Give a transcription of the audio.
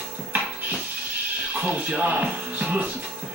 Shh, close your eyes, listen.